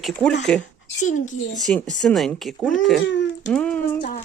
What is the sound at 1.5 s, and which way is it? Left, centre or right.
Speech, centre.